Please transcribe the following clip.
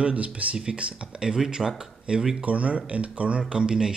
The specifics of every track, every corner and corner combination.